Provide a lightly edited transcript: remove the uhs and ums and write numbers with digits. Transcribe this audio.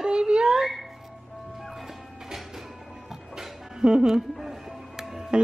Avia?